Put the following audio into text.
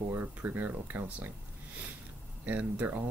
For premarital counseling. And they're all